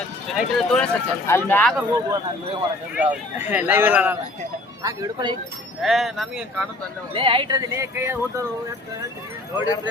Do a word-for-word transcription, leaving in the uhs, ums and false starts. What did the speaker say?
ಅಲ್ಲಿ ಮ್ಯಾಗ ಹೋಗುವ ನಾನು. ಲೈವ್ ಇಲ್ಲ, ಹಾಗೆ ಹಿಡ್ಕೊಳ್ಳಿ. ಏ, ನನಗೆ ಕಾಣುತ್ತಲ್ಲ. ಲೇ, ಹೈಟ್ ಅದಿ ಲೇ, ಕೈ ಹೋದರು. ನೋಡಿ.